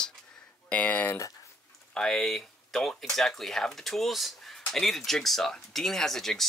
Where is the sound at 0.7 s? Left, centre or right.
Centre.